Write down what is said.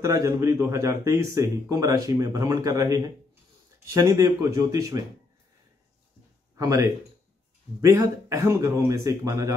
17 जनवरी 2023 से ही कुंभ राशि में भ्रमण कर रहे हैं। शनिदेव को ज्योतिष में हमारे बेहद अहम ग्रहों में से एक माना जाता।